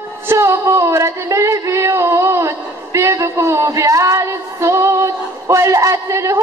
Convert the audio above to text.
شوفوا ردم البيوت بيبكوا بأعلى الصوت والقتل.